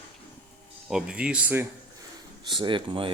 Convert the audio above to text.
Обвіси, все як має.